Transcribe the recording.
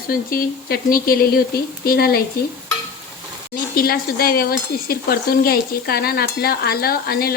लसूणची चटणी केलेली होती ती घालायची आणि तिलासुद्धा व्यवस्थितशीर परतून घ्यायची, कारण आपलं आलं आणि